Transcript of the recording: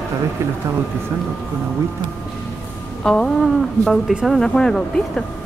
¿Sabés que lo está bautizando con agüita? Oh, bautizaron a Juan el Bautista.